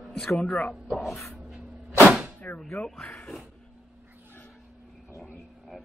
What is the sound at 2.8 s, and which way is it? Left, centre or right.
Speech, centre.